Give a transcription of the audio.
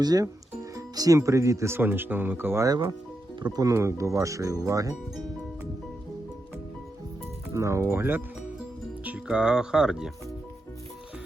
Друзі, всім привіт із сонячного Миколаєва. Пропоную до вашої уваги на огляд Чикаго Харді.